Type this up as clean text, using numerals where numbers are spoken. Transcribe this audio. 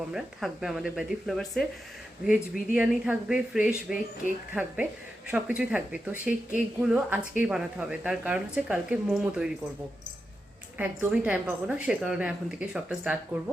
আমরা থাকবে আমাদের বাদি ফ্লেভার্সের ভেজ বিরিয়ানি থাকবে, fresh bake cake থাকবে, সব কিছুই থাকবে। তো সেই কেকগুলো আজকেই বানাতে হবে, তার কারণ হচ্ছে কালকে মোমো তৈরি করব, একদমই টাইম পাবো না, সে কারণে এখন থেকে সবটা স্টার্ট করব।